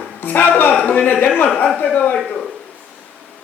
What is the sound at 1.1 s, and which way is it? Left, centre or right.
Speech, left.